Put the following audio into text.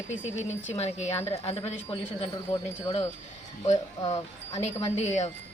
ఏపీసీబీ నుంచి మనకి Andhra Pradesh pollution control board నుంచి కూడా అనేక మంది.